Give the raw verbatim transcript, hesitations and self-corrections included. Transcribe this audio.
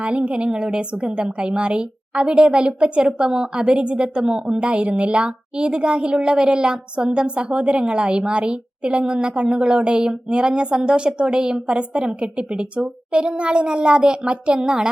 ആലിംഗനങ്ങളുടെ സുഗന്ധം കൈമാറി. അവിടെ വലുപ്പച്ചെറുപ്പമോ അപരിചിതത്വമോ ഉണ്ടായിരുന്നില്ല. ഈദ്ഗാഹിലുള്ളവരെല്ലാം സ്വന്തം സഹോദരങ്ങളായി മാറി. തിളങ്ങുന്ന കണ്ണുകളോടെയും നിറഞ്ഞ സന്തോഷത്തോടെയും പരസ്പരം കെട്ടിപ്പിടിച്ചു. പെരുന്നാളിനല്ലാതെ മറ്റെന്നാണ്.